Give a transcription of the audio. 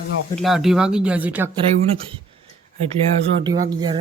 એટલે 2:30 વાગી ગયા, હજી ટ્રેક્ટર આવ્યું નથી. એટલે જો 2:30 વાગી ગયા.